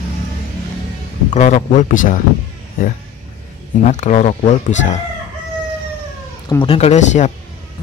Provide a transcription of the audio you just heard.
Kalau rockwool bisa ya. Ingat, kalau rockwool bisa. Kemudian kalian siap.